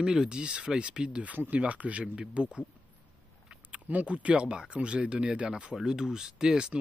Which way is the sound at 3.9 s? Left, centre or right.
Right.